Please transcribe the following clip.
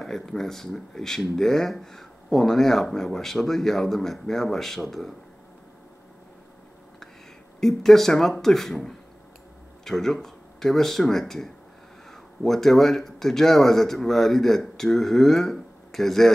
Etmesi işinde ona ne yapmaya başladı? Yardım etmeye başladı. İbtesemet tiflu. Çocuk tebessüm etti. Ve tecavüzet validetuhu.